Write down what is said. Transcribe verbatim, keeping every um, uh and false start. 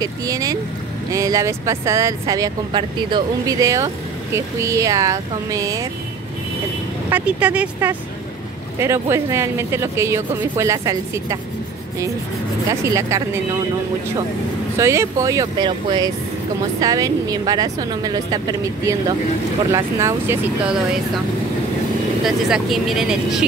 Que tienen. Eh, la vez pasada les había compartido un video que fui a comer patita de estas, pero pues realmente lo que yo comí fue la salsita, eh, casi la carne no, no mucho. Soy de pollo, pero pues como saben, mi embarazo no me lo está permitiendo por las náuseas y todo eso. Entonces aquí miren el chile.